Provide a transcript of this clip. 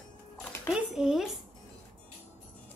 This is